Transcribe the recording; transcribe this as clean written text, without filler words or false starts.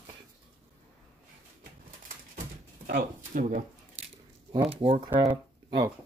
Oh, here we go. Well, Warcraft. Oh,